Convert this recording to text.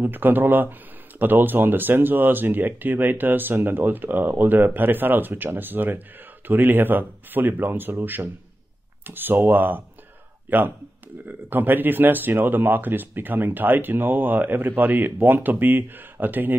Controller, but also on the sensors, in the actuators, and then all the peripherals which are necessary to really have a fully blown solution. So, yeah, competitiveness, you know, the market is becoming tight, you know, everybody want to be a